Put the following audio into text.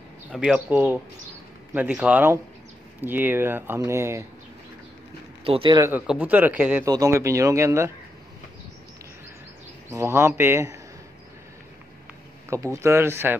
अभी आपको मैं दिखा रहा हूँ, ये हमने तोते कबूतर रखे थे तोतों के पिंजरों के अंदर। वहाँ पे कबूतर।